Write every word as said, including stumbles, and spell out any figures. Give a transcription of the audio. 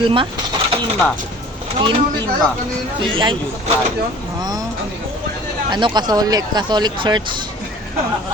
Vilma? Pinma. Pin? Pinma. P I? Ah. Ano, Catholic, Catholic Church.